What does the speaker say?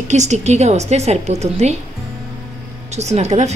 స్టిక్కీగా వస్తే సరిపోతుంది. చూస్తున్నారు కదా,